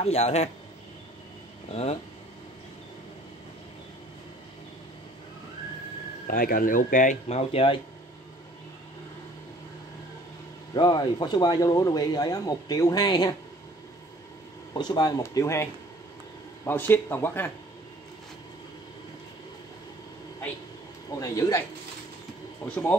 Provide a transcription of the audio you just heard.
8 giờ ha. Đó. Tay cành thì ok, mau chơi. Rồi phôi số 3 giao lưu quý vị ở 1,2 triệu ha. Phôi số 3 1,2 triệu. Bao ship toàn quốc ha. Đây, con này giữ đây. Phôi số 4.